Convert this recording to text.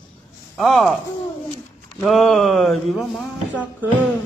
अ नै बेबा मा जाखो?